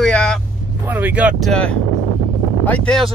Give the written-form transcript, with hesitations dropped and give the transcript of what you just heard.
We are. What do we got? 8,000.